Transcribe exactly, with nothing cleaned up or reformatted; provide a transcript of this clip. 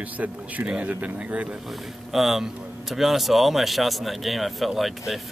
You said shooting hasn't been that great lately. Um, to be honest, though, all my shots in that game, I felt like they.